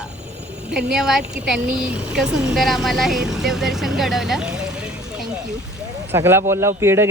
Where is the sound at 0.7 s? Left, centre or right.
Centre.